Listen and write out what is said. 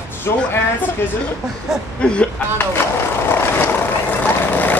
Zo ernstig is het.